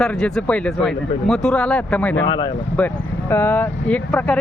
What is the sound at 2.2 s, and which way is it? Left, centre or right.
Speech, centre.